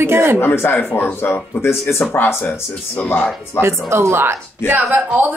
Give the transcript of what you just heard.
Again. Yeah, I'm excited for him. So, but this, it's a process. It's a lot. It's a lot. It's a lot. Yeah, but all the